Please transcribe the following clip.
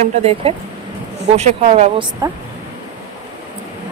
দেখে বসে খাওয়ার ব্যবস্থা।